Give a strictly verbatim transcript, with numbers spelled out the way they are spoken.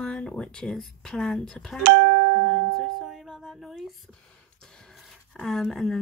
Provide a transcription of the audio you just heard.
One which is Plan to Plan, and I'm so sorry about that noise. Um, and then